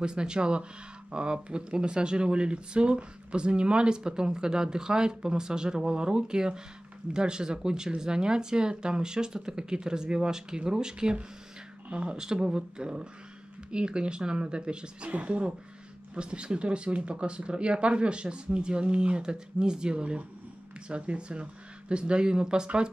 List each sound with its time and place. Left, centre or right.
0.0 s speech: centre